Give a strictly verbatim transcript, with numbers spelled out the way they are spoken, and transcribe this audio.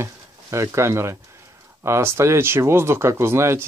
камеры. А стоячий воздух, как вы знаете,